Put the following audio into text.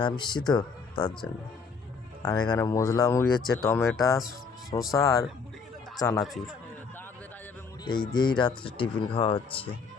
মিষ্টি তো তার জন্য। আর এখানে মশলা মুড়ি হচ্ছে টমেটো, শসা আর চানাচুর, এই দিয়েই রাত্রে টিফিন খাওয়া হচ্ছে।